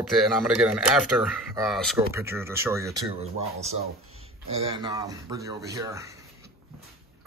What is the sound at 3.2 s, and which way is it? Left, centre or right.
Speech, centre.